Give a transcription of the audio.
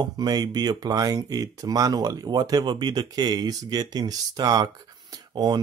may be applying it manually. Whatever be the case, getting stuck on